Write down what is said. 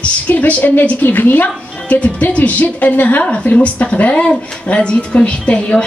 الشكل باش ان ديك البنية كتبدا توجد انها في المستقبل غادي تكون حتى هي.